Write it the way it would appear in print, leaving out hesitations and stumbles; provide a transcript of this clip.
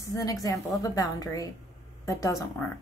This is an example of a boundary that doesn't work.